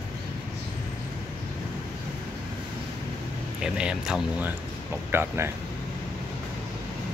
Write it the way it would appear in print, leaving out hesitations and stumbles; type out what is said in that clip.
Hẻm này em thông luôn á, một trệt nè.